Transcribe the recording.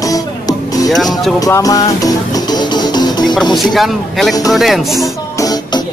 Yang cukup lama di permusikan electro dance.